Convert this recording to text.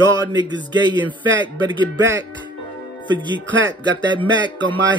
Y'all niggas gay in fact, better get back. For you get clapped, got that Mac on my